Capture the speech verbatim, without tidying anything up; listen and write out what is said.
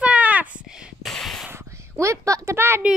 Fast. With, but the bad news.